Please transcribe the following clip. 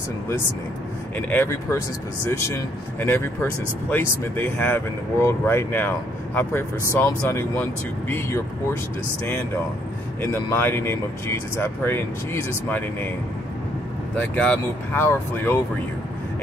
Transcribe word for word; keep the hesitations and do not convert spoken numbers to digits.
Listening, in every person's position and every person's placement they have in the world right now. I pray for Psalms ninety-one to be your portion to stand on in the mighty name of Jesus. I pray in Jesus' mighty name that God move powerfully over you.